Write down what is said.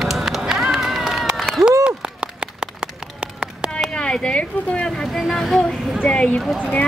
저희가 이제 1부 공연 다 끝나고 이제 2부 진행.